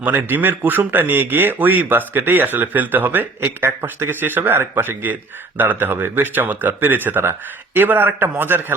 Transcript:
মানে ডিমের কুসুমটা নিয়ে গিয়ে ওই বাস্কেটেই আসলে ফেলতে হবে। এক পাশ থেকে শেষ হবে, আরেক পাশে গিয়ে দাঁড়াতে হবে। বেশ চমৎকার পেরেছে তারা। এবার আরেকটা মজার খেলা।